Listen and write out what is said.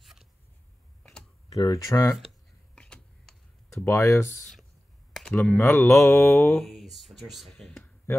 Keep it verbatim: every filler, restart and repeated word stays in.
Gary Trent. Tobias. LaMelo. Nice. What's your second? Yeah.